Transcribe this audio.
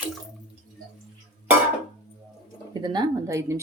ಇದನ್ನು ಒಂದು 5 ನಿಮಿಷ.